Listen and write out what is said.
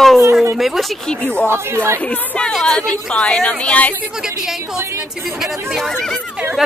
Oh, maybe we should keep you off the ice. No, I'll be fine on the ice. Two people get the ankles and then two people get under the arms.